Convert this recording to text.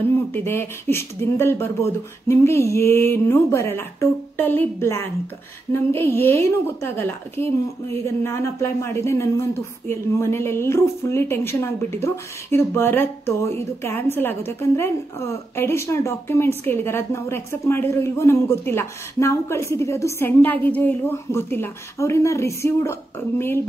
ಮುಟ್ಟಿದೆ, ಇಷ್ಟು ದಿನದಲ್ಲಿ ಬರ್ಬೋದು. ನಿಮಗೆ ಏನೂ ಬರಲ್ಲ, ಟೋಟಲಿ ಬ್ಲ್ಯಾಂಕ್, ನಮಗೆ ಏನೂ ಗೊತ್ತಾಗಲ್ಲ. ಈಗ ನಾನು ಅಪ್ಲೈ ಮಾಡಿದೆ, ನನಗಂತೂ ಮನೇಲೆಲ್ಲರೂ ಫುಲ್ಲಿ ಟೆನ್ಷನ್ ಆಗಿಬಿಟ್ಟಿದ್ರು, ಇದು ಬರುತ್ತೋ ಇದು ಕ್ಯಾನ್ಸಲ್ ಆಗುತ್ತೋ. ಯಾಕಂದರೆ ಅಡಿಷ್ನಲ್ ಡಾಕ್ಯುಮೆಂಟ್ಸ್ ಕೇಳಿದ್ದಾರೆ, ಅದನ್ನ ಅವ್ರು ಅಕ್ಸೆಪ್ಟ್ ಮಾಡಿರೋ ಇಲ್ವೋ ನಮ್ಗೆ ಗೊತ್ತಿಲ್ಲ, ನಾವು ಕಳಿಸಿದೀವಿ ಅದು ಸೆಂಡ್ ಆಗಿದೆಯೋ ಇಲ್ವೋ ಗೊತ್ತಿಲ್ಲ, ಅವರಿಂದ ರಿಸೀವ್ಡ್ ಮೇಲ್.